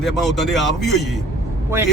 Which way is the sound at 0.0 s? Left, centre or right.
Centre.